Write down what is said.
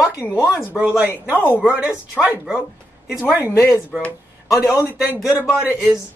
Fucking ones, bro. Like, no, bro, that's tripe, bro. He's wearing mids, bro. Oh, the only thing good about it is